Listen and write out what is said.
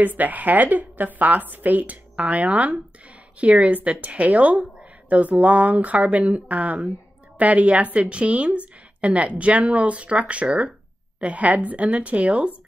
Here's the head, the phosphate ion. Here is the tail, those long carbon fatty acid chains, and that general structure, the heads and the tails.